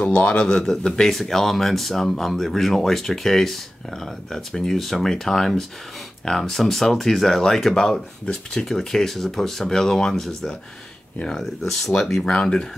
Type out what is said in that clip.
A lot of the basic elements, the original Oyster case that's been used so many times. Some subtleties that I like about this particular case as opposed to some of the other ones is the slightly rounded